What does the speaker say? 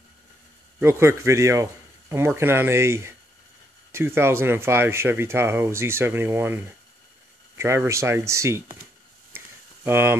Real quick video. I'm working on a 2005 Chevy Tahoe Z71 driver's side seat.